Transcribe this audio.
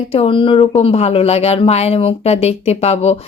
একটা অন্যরকম ভালো লাগে। আর মায়ের মুখটা দেখতে পাবো।